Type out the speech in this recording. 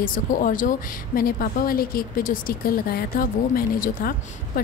सको। और जो मैंने पापा वाले केक पे जो स्टिकर लगाया था वो मैंने जो था।